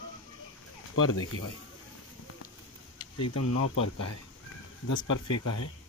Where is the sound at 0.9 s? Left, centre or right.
Left.